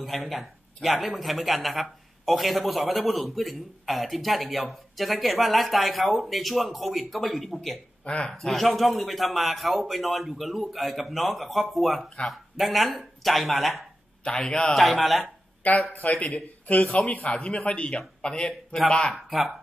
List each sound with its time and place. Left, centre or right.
0.0 s a man's voice: centre
8.0 s speech: left
8.3 s a man's voice: centre
14.2 s a man's voice: centre
14.7 s a man's voice: centre
15.6 s a man's voice: left; by 19.1 s centre
19.1 s a man's voice: centre